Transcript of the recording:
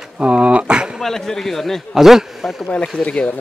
हजुर। पातको पाइला खिचेर के गर्ने?